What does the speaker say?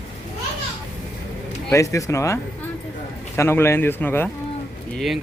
Rice తీసుకున్నావా? శనగలు ఏం తీసుకున్నావు కదా? ఏం?